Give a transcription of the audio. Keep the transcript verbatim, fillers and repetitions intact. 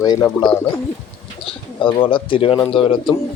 Available ആണ്. അതുപോലെ തിരുവനന്തപുരത്തും.